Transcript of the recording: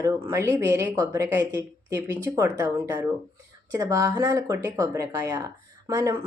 మళ్ళీ వేరే కొబ్బరికాయ తెప్పించి కొడుతూ ఉంటారు. చిన్న వాహనాలు కొట్టే కొబ్బరికాయ మనం.